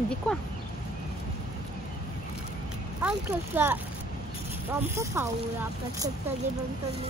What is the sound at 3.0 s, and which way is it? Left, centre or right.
Speech, centre.